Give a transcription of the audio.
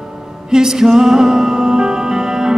He's come.